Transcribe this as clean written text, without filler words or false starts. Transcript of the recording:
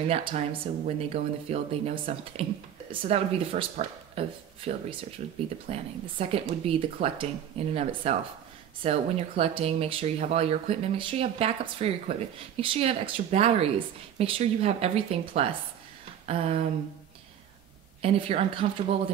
That time, so when they go in the field, they know something. So that would be the first part of field research, would be the planning. The second would be the collecting in and of itself. So when you're collecting, make sure you have all your equipment, make sure you have backups for your equipment, make sure you have extra batteries, make sure you have everything plus. And if you're uncomfortable with